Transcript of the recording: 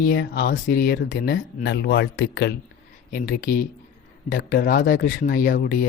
ஆசிரியர் தின நல்வாழ்த்துக்கள். இன்றைக்கு டாக்டர் ராதாகிருஷ்ணன் ஐயாவுடைய